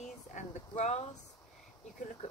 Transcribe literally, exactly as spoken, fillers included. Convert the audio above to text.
And the grass. You can look at